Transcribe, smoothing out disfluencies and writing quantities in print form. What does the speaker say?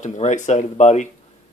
And the right side of the body.